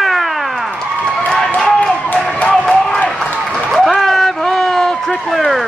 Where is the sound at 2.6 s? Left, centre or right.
Centre.